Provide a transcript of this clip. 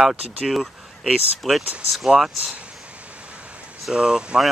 How to do a split squat. So Mario.